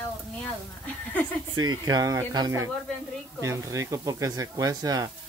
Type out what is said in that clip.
Horneado. Sí, queda la carne sabor bien rico. Bien rico porque se cuece.